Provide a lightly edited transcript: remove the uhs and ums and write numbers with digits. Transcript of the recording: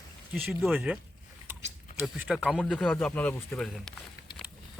কি সিদ্ধ হয়েছে এই পিসটা কামড় দেখে হয়তো আপনারা বুঝতে পেরেছেন।